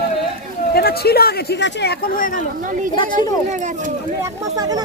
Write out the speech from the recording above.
এটা ছিল আগে, ঠিক আছে, এখন হয়ে গেল। এটা ছিল, আমি এক মাস আগে।